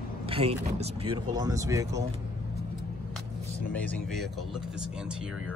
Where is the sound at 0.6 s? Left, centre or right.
Centre.